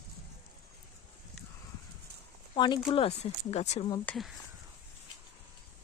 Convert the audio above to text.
অনেকগুলো আছে গাছের মধ্যে।